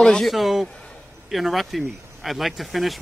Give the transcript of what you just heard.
Also interrupting me. I'd like to finish.